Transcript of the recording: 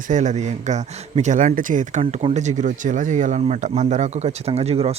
అది ఇంకా మీకు ఎలా అంటే చేతికి అంటుకుంటే జిగురు వచ్చేలా చేయాలన్నమాట. మందారాకు ఖచ్చితంగా జిగురు.